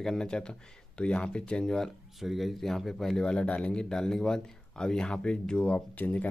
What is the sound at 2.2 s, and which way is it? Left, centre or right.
Speech, centre.